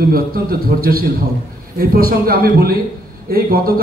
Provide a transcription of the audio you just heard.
তুমি অত্যন্ত ধৈর্যশীল হও। এই প্রসঙ্গে আমি বলি, এই গতকাল।